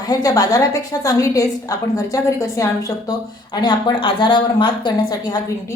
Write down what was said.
बाहेरच्या बाजारापेक्षा चांगली टेस्ट आपण घरच्या घरी कशी आणू शकतो आणि आपण आजारावर मात करण्यासाठी हा ग्रीन टी.